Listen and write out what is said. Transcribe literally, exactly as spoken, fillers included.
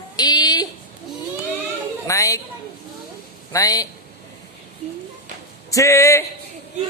I. Naik. Naik. J.